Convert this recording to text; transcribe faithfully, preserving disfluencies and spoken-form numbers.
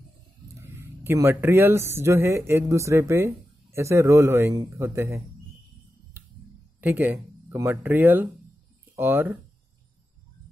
कि मटेरियल्स जो है एक दूसरे पे ऐसे रोल होते हैं, ठीक है। तो मटेरियल और।